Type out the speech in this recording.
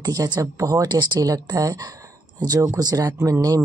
का अचार बहुत टेस्टी लगता है, जो गुजरात में नहीं।